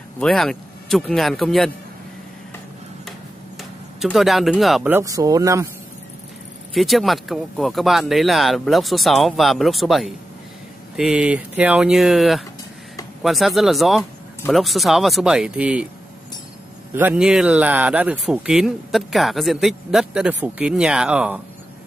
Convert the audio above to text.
Với hàng chục ngàn công nhân. Chúng tôi đang đứng ở block số 5. Phía trước mặt của các bạn đấy là block số 6 và block số 7. Thì theo như quan sát rất là rõ, block số 6 và số 7 thì gần như là đã được phủ kín, tất cả các diện tích đất đã được phủ kín nhà ở.